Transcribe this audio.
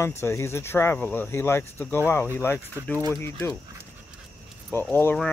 Hunter. He's a traveler. He likes to go out. He likes to do what he do. But all around.